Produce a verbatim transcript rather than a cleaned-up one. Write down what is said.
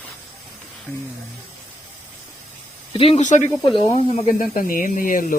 Ayan. Ito yung gusto sabi ko, Paul, oh, na magandang tanim na yellow.